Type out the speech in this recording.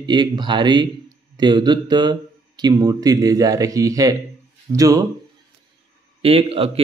एक भारी देवदूत की मूर्ति ले जा रही है, जो एक।